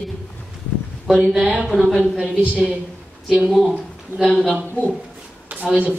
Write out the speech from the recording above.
Kwa ridhaa yako naomba nimkaribishe TMO mganga mkuu aweze.